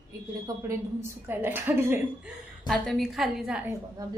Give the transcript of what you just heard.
इकडे कपडे धुवून सुकायला टाकले. आता मी खाली जा. हे बघा.